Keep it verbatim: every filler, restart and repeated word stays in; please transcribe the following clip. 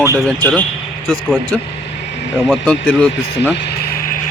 ఉంటుంది వెంచరు, చూసుకోవచ్చు. మొత్తం తిరిగి చూపిస్తున్నా.